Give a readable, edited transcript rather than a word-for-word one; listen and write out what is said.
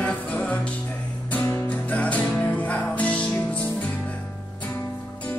Never came, and I knew how she was feeling.